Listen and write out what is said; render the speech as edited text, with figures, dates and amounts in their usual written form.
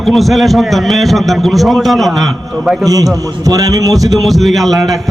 কোনো ছেলে সন্তান, মেয়ে সন্তান, কোনো সন্তানও না। পরে আমি মসজিদে মসজিদে গিয়ে আল্লাহ ডাকতাম।